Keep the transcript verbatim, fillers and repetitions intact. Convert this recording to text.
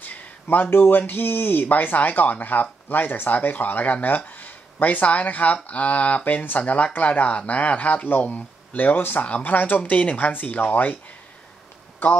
มาดูกันที่ใบซ้ายก่อนนะครับ ไล่จากซ้ายไปขวาแล้วกันเนอะ ใบซ้ายนะครับอ่าเป็นสัญลักษณ์กระดาษนะธาตุลมเลเวลสามพลังโจมตี หนึ่งพันสี่ร้อย ก็